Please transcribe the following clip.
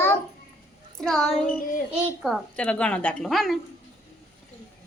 3 એકમ. ચલો, ગણો દાખલો, હા ને.